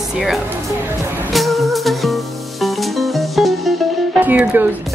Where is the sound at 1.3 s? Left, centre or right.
Centre.